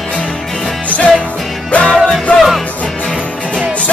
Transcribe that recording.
Shake, rattle and roll.